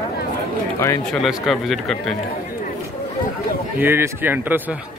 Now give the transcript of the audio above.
आए इंशाल्लाह इसका विज़िट करते हैं। ये इसकी एंट्रेंस है।